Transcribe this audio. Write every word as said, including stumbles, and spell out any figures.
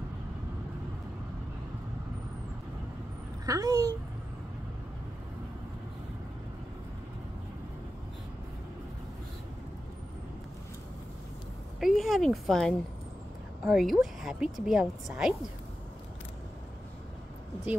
Hi. Are you having fun? Are you happy to be outside? Do you